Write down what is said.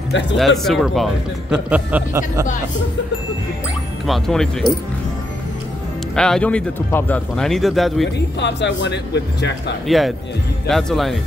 That's super powerful. Come on, 23. I don't need to pop that one. I needed that with. When he pops, I want it with the jackpot. Yeah, that's all I need.